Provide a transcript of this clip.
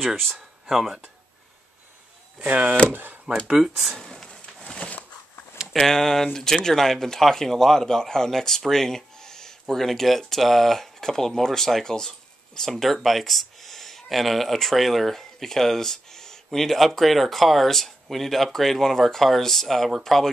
Ginger's helmet and my boots. And Ginger and I have been talking a lot about how next spring we're going to get a couple of motorcycles, some dirt bikes, and a trailer, because we need to upgrade our cars. We need to upgrade one of our cars. We're probably